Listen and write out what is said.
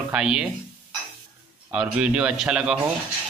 खाइए। और वीडियो अच्छा लगा हो।